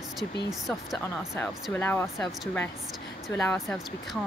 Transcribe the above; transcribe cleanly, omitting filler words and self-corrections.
To be softer on ourselves, to allow ourselves to rest, to allow ourselves to be kind.